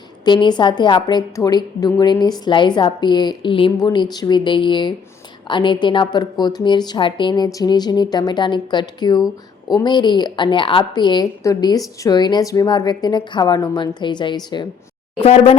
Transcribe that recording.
તેની સાથે આપણે થોડીક ડુંગળીની સ્લાઇસ આપીએ, લીંબુ નીચવી દઈએ અને તેના પર કોથમીર છાંટીને ઝીણી ઝીણી ટમેટાની કટકીઓ ઉમેરી અને આપીએ તો ડીશ જોઈને જ બીમાર વ્યક્તિને ખાવાનું મન થઈ જાય છે. એકવાર.